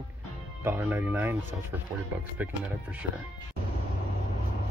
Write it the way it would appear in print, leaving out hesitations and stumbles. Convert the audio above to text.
$1.99, sells for 40 bucks. Picking that up for sure.